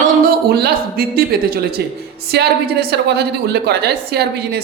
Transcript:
আনন্দ উল্লাস বৃদ্ধি পেতে চলেছে। শেয়ার বিজনেসের কথা যদি উল্লেখ করা যায়, শেয়ার বিজনেস।